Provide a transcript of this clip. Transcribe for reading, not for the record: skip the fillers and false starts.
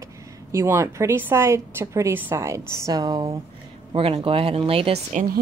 You want pretty side to pretty side. So we're going to go ahead and lay this in